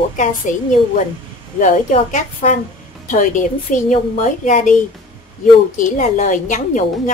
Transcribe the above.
Ca sĩ Như Quỳnh gửi cho các fan thời điểm Phi Nhung mới ra đi, dù chỉ là lời nhắn nhủ ngắn.